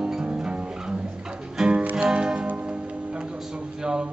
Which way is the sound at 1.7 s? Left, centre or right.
Right.